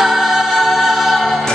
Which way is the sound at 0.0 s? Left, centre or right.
Centre.